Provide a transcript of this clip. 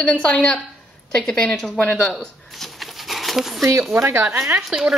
In signing up, take advantage of one of those. Let's see what I got. I actually ordered